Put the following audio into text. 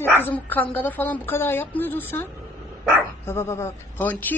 Kızım, kangala falan bu kadar yapmıyordun sen. Baba baba. Ponçi.